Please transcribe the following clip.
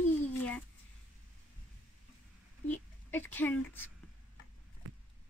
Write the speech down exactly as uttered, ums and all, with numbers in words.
Yeah. It can.